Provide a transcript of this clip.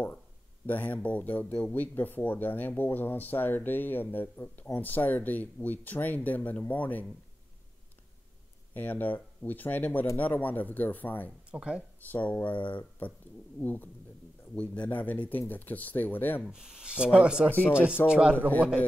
The handball, the week before, the handball was on Saturday, and on Saturday we trained them in the morning, and we trained him with another one of Gurfein. Okay. So, but we didn't have anything that could stay with him. So he just trotted away.